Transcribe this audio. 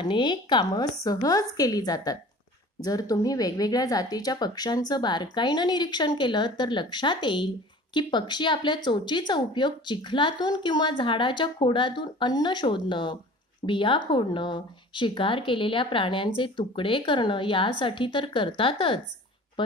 अनेक कामं सहज केली जातात. जर तुम्ही वेगवेगळ्या जातीच्या पक्ष्यांचं बारकाईनं निरीक्षण केलं तर लक्षात येईल की पक्षी आपल्या चोचीचा उपयोग चिखलातून किंवा झाडाच्या खोडातून अन्न शोधणं, बिया फोडणं, शिकार केलेल्या प्राण्यांचे तुकडे करणं यासाठी तर करतातच. पण.